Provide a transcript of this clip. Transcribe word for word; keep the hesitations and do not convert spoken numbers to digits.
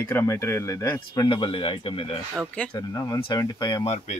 Lycra material ಇದೆ, expandable ಇದೆ item ಇದೆ. ಓಕೆ. ಸರಿನಾ? One seventy five M R P.